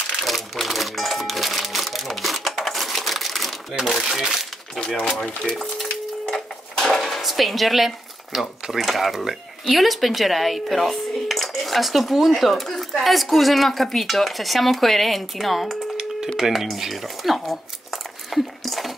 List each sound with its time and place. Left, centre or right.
0.2 s crumpling: centre
3.8 s speech: centre
4.7 s speech: left
5.6 s cash register: centre
6.9 s dishes: centre
7.2 s speech: centre
16.7 s a sound: centre